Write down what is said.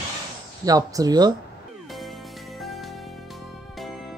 yaptırıyor.